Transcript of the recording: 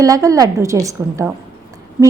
ఇలాగ లడ్డు చేసుకుంటాం.